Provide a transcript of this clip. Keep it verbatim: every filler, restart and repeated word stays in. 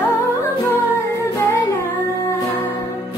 ভোরবেলা।